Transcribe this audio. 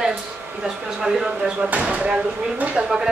I després es va dissoldre, es va tornar a crear el 2008, es va crear.